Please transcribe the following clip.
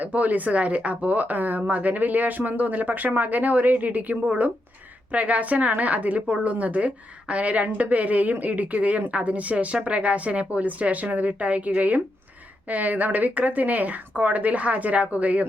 പോലീസുകാർ. അപ്പോൾ മകന് വലിയ വിഷമം തോന്നില്ല. പക്ഷെ മകനെ ഓരോ ഇടിക്കുമ്പോഴും പ്രകാശനാണ് അതിൽ പൊള്ളുന്നത്. അങ്ങനെ രണ്ടുപേരെയും ഇടിക്കുകയും അതിനുശേഷം പ്രകാശനെ പോലീസ് സ്റ്റേഷനിൽ വിട്ടയക്കുകയും നമ്മുടെ വിക്രത്തിനെ കോടതിയിൽ ഹാജരാക്കുകയും.